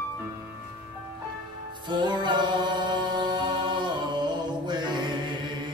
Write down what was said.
For always.